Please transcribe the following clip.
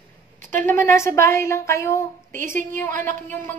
Total naman nasa bahay lang kayo. Tiisin niyo yung anak niyo.